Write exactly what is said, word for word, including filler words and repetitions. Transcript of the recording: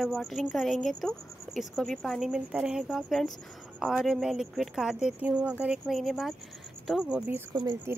Watering करेंगे तो इसको भी पानी मिलता रहेगा फ्रेंड्स। और मैं लिक्विड खाद देती हूँ अगर एक महीने बाद, तो वो भी इसको मिलती।